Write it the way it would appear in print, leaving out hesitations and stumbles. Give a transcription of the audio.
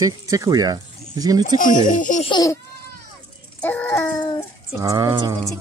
Tickle you? Is he going to tickle you? Oh.